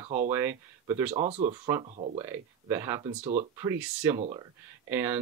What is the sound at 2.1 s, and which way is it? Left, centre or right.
Speech, centre.